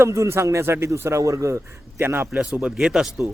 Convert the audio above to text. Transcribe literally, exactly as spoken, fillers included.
समजून सांगण्यासाठी दुसरा वर्ग त्यांना आपल्यासोबत घेत असतो.